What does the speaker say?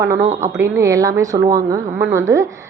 பண்ணணும் அப்படின்னு எல்லாமே சொல்லுவாங்க. அம்மன் வந்து.